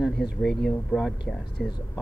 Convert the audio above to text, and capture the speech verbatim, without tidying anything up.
On his radio broadcast, his.